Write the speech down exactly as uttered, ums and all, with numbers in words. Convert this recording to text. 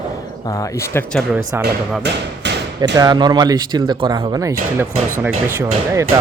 Structure রয়েছে আলাদাভাবে। এটা নর্মালি স্টিল দিয়ে করা হবে না, স্টিলের খরচ অনেক বেশি হয়ে যায়। এটা।